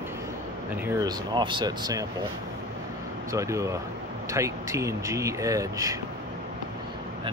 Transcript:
And here is an offset sample. So I do a tight T and G edge, and